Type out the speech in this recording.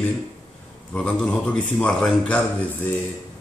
Por lo tanto, nosotros quisimos arrancar desde